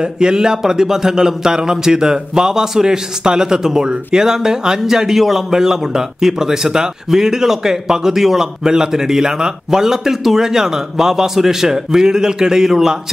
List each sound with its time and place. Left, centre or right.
0.0 s a man's voice: right